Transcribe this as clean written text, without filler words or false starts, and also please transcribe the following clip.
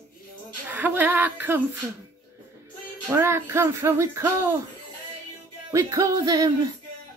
Where I come from, we call them.